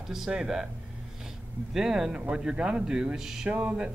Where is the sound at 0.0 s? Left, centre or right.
Centre.